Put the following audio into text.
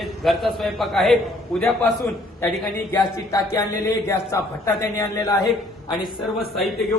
घरचा स्वयंपाक आहे. उद्यापासून त्या ठिकाणी गॅसची टाकी आणलेली आहे, गॅसचा भट्टा त्यांनी आणलेला आहे आणि सर्व साहित्य घेऊन.